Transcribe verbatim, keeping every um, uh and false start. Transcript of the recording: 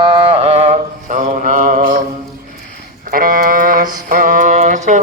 Zbawcą nam. Chrystus.